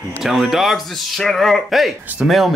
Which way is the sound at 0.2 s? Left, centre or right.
Centre.